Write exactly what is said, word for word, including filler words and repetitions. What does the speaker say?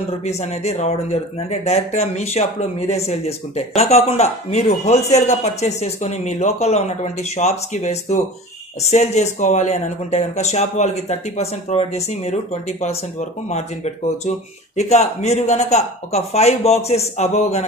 Rupees అనేది రావడం జరుగుతుంది. అంటే డైరెక్ట్గా మీ షాప్లో మీరే సేల్ చేసుకుంటే. అలా కాకుండా మీరు హోల్సేల్గా పర్చేస్ చేసుకొని మీ లోకల్లో ఉన్నటువంటి షాప్స్కి వేస్తూ సేల్ చేసుకోవాలి అని అనుకుంటే కనుక షాప్ వాళ్ళకి thirty percent provide చేసి మీరు ట్వంటీ పర్సెంట్ వరకు మార్జిన్ పెట్టుకోవచ్చు. ఇక మీరు గనక ఒక five boxes above గనక.